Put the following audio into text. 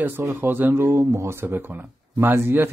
اظهار خازن رو محاسبه کنم. مزیت.